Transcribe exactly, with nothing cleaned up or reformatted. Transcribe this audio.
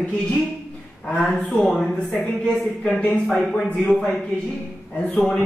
kilograms and so on. In the second case it contains five point zero five kilograms and so on.